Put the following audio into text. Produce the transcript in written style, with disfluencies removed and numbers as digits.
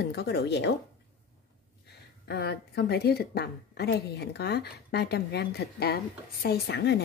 Mình có cái độ dẻo. Không thể thiếu thịt bằm. Ở đây thì Hạnh có 300 g thịt đã xay sẵn rồi nè.